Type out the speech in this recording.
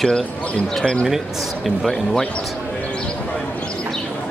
In 10 minutes in black and white.